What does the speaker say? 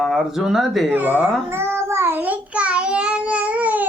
Arjuna Deva.